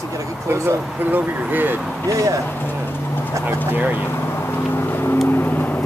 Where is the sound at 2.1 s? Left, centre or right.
Right.